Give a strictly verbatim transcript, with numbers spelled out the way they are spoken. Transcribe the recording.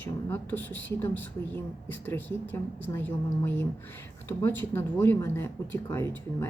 Надто сусідам своїм і страхіттям знайомим моїм. Хто бачить на дворі мене, утікають від мене.